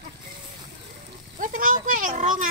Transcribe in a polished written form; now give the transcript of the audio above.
Wis rong kowe rong.